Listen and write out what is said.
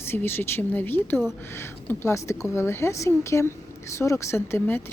Красивіше, ніж на відео. Ну, пластикове легесеньке, 40 см.